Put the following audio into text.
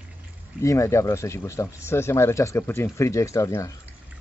Imediat vreau să și gustăm. Să se mai răcească puțin, frige extraordinar.